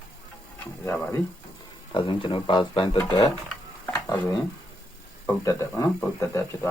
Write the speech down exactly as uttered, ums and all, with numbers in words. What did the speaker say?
ရပါပြီ။ဒါဆိုရင်ကျွန်တော် power supply သက်သက်ဒါဆိုရင်ဘုတ်သက်သက်ပေါ့နော်ဘုတ်သက်သက်ဖြစ်သွား။